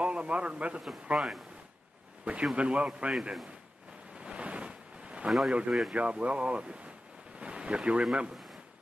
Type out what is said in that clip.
All the modern methods of crime, which you've been well trained in. I know you'll do your job well, all of you, if you remember.